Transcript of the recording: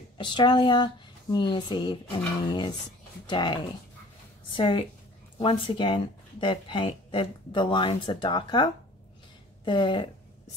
Australia, New Year's Eve and New Year's Day. So once again, the lines are darker. The